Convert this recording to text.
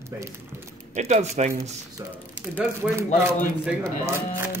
Basically. It does things. So. It does win with Danganronpa.